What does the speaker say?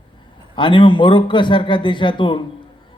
आणि मग मोरोक्कोसारख्या देशातून.